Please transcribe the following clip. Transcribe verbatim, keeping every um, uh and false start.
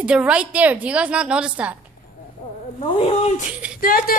They're right there. Do you guys not notice that? Uh, no, we aren't.